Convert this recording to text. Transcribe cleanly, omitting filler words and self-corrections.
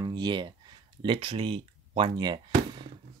Year. Literally 1 year.